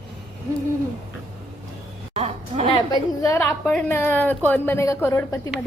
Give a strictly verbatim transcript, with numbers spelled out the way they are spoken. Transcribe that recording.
नाही, पण जर आपण अं, कोण बनेगा करोडपती मध्ये.